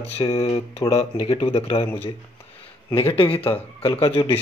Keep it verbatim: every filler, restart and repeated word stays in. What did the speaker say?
आज थोड़ा नेगेटिव दिख रहा है मुझे, नेगेटिव ही था कल का जो।